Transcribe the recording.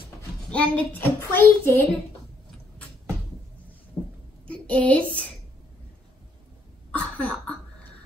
And its equation is.